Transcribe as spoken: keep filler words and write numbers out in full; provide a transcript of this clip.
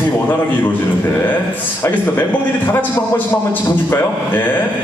원활하게 이루어지는데. 알겠습니다. 멤버들이 다 같이 한 번씩 한번 짚어줄까요? 예.